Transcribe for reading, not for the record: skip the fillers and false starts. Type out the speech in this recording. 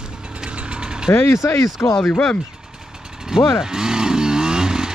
É isso, Cláudio, vamos! Bora!